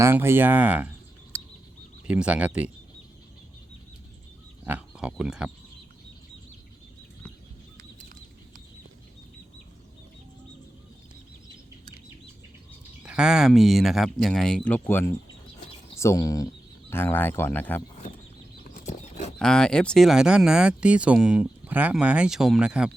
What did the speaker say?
นางพญา พิมพ์สังคติ อ่ะขอบคุณครับ ถ้ามีนะครับยังไงรบกวน ส่งทางไลน์ก่อนนะครับ FC หลายท่านนะที่ส่งพระมาให้ชมนะครับ